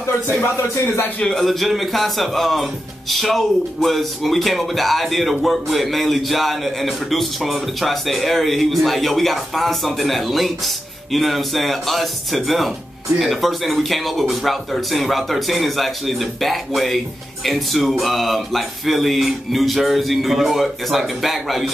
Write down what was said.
Route 13 is actually a legitimate concept. Show was when we came up with the idea to work with mainly John and the producers from over the tri-state area. He was like, yo, we gotta find something that links, you know what I'm saying, us to them. Yeah. And the first thing that we came up with was Route 13. Route 13 is actually the back way into like Philly, New Jersey, New York. It's like the back route. You